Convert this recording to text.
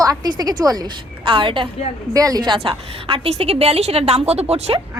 38 থেকে 44, আর এটা 42। আচ্ছা, 38 থেকে 42। এটার দাম কত পড়ছে?